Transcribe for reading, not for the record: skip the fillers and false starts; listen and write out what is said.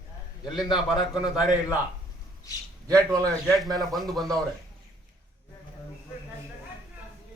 ಎಲ್ಲಿಂದ ಬರಕ್ಕೂ ದಾರಿ ಇಲ್ಲ. ಗೇಟ್ ಮೇಲೆ ಬಂದವ್ರೆ.